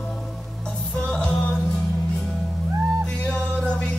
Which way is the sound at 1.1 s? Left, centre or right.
Centre.